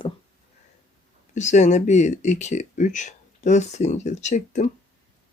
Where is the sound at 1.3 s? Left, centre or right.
Left.